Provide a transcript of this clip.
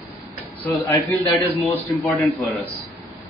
So I feel that is most important for us.